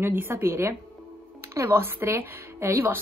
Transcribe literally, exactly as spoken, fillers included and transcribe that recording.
Di sapere le vostre, eh, i vostri.